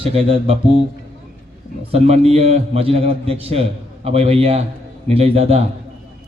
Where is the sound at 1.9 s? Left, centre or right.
Right.